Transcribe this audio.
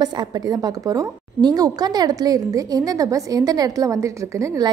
Bus app பற்றி தான் பார்க்க போகிறோம். நீங்கள் உட்கார்ந்த இடத்துல இருந்து எந்தெந்த பஸ் எந்தெந்த இடத்துல வந்துட்டு இருக்குன்னு.